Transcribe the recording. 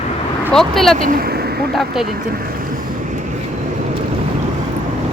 ಹೋಗ್ತಿಲ್ಲ, ತಿನ್ನು. ಊಟ ಆಗ್ತಾ ಇದ್ದೀನಿ, ತಿನ್ನು.